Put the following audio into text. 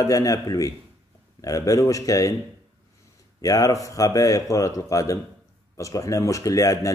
Dernière pluie، على بالو واش كاين، يعرف خبايا كرة القدم، parce que حنا المشكل اللي عندنا.